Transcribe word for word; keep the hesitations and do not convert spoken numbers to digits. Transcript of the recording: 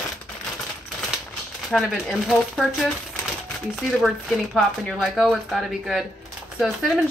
Kind of an impulse purchase. You see the word SkinnyPop and you're like, oh, it's gotta be good. So cinnamon